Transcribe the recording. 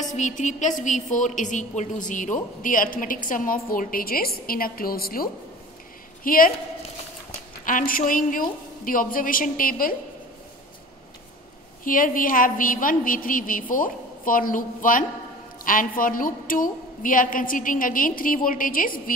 V3 plus V4 is equal to 0, the arithmetic sum of voltages in a closed loop. Here I am showing you the observation table. Here we have V1, V3, V4 for loop 1, and for loop 2 we are considering again three voltages,